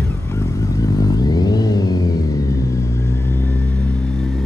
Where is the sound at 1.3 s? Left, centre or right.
Centre.